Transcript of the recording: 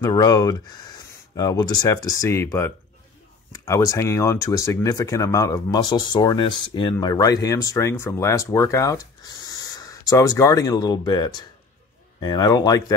the road. We'll just have to see, but I was hanging on to a significant amount of muscle soreness in my right hamstring from last workout. So I was guarding it a little bit, and I don't like that.